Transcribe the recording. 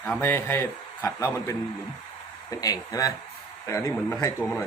ทำให้ขัดแล้วมันเป็นหลุมเป็นแอ่งใช่ไหมแต่อันนี้เหมือนมันให้ตัวมาหน่อย